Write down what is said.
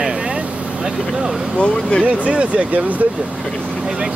Man, I didn't know. What wouldn't You didn't see this yet, Gibbons, did you? Hey, make